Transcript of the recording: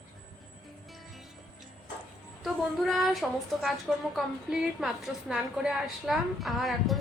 তো বন্ধুরা, সমস্ত কাজকর্ম কমপ্লিট, মাত্র স্নান করে আসলাম। আর এখন